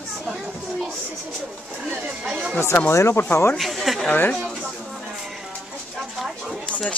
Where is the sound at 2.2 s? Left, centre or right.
Right.